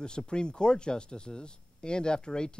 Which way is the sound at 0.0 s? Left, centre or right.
Left.